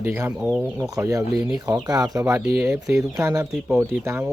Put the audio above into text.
สดีครับโอ๊คนกเขายาวรีนี้ขอกราบสวัสดี FC ทุกท่านครับที่โปรดติดตาม